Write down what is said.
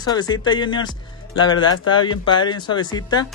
Suavecita, Juniors. La verdad estaba bien padre, bien suavecita.